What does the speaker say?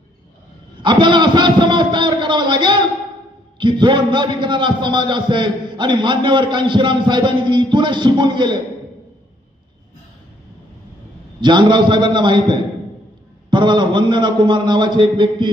आपल्याला असा समाज तयार करावा लागेल की जो न विकणारा समाज असेल. आणि मान्यवर कांशीराम साहेबांनी जी इथूनच शिकून गेले, जानराव साहेबांना माहित आहे, परवाला वंदना कुमार नावाची एक व्यक्ती.